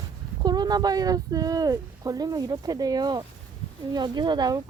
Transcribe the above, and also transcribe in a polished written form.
코로나 바이러스 걸리면 이렇게 돼요. 여기서 나올.